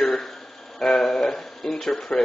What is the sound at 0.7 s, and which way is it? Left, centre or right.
Speech, centre.